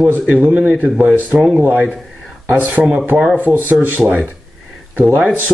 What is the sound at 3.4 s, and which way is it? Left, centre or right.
Speech, right.